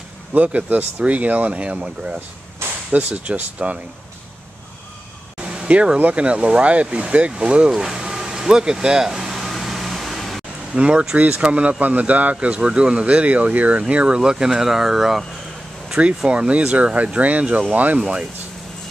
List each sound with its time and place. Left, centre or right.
0.3 s speech: right
5.4 s a sound: right
5.9 s speech: right
7.7 s air conditioning: centre
10.7 s speech: right
16.3 s speech: right
17.9 s speech: centre